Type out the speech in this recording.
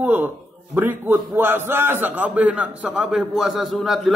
Berikut puasa sakabehna, sakabeh puasa sunat.